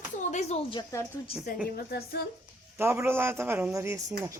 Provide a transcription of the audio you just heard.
Obez olacaklar Tuğçe, sen yem atarsın. Daha buralarda var, onları yesinler.